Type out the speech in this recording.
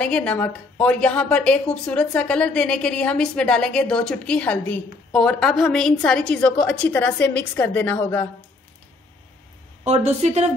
डालेंगे नमक और यहाँ पर एक खूबसूरत सा कलर देने के लिए हम इसमें डालेंगे 2 चुटकी हल्दी। और अब हमें इन सारी चीजों को अच्छी तरह से मिक्स कर देना होगा। और दूसरी तरफ।